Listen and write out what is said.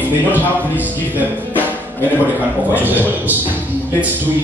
If they don't have, please give them. Anybody can offer to them. Let's do it.